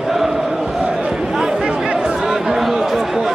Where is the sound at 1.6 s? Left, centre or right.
Right.